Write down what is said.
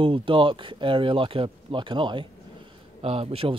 Dark area like an eye, which obviously.